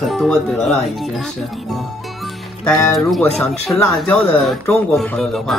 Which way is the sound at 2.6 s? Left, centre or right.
Centre.